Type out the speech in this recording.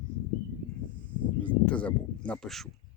Та забув, напишу.